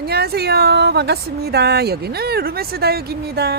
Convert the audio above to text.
안녕하세요. 반갑습니다. 여기는 루메스 다육입니다.